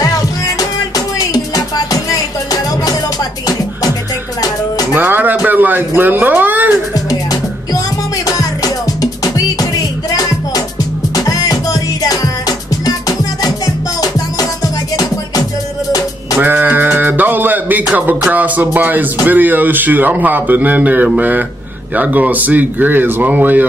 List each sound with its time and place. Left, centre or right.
0.6 s music: left
4.9 s music: right
5.5 s speech: right
6.9 s music: left
11.1 s music: left
14.0 s music: left
16.3 s music: right
18.3 s speech: right